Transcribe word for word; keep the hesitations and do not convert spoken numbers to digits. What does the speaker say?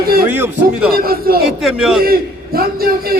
거의 없습니다. 이때면. 담대하게.